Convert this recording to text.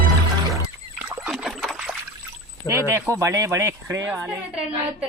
ये देखो, बड़े बड़े खेकड़े वाले. मित्रांनो, तर.